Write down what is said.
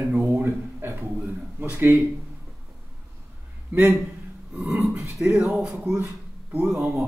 Nogle af budene. Måske. Men stillet over for Guds bud om at